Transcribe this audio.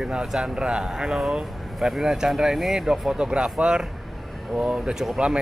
Ferdinal Chandra. Halo. Ferdinal Chandra ini dog photographer. Oh, udah cukup lama.